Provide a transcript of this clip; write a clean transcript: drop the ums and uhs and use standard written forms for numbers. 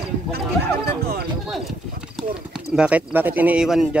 Bakit iniiwan dyan?